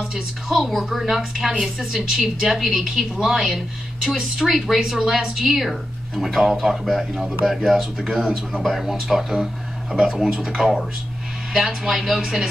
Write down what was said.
His co-worker, Knox County Assistant Chief Deputy Keith Lyon, to a street racer last year. And we all talk about, you know, the bad guys with the guns, but nobody wants to talk to about the ones with the cars. That's why Noakes and his